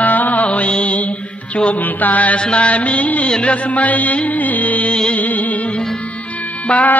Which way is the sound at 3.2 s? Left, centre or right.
Left.